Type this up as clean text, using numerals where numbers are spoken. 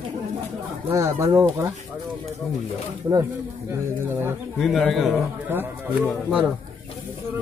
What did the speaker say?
Na, bano kara? Benar. Ni narenga. Ha? Mano?